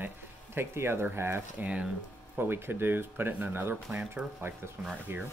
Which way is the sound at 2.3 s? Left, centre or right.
Right.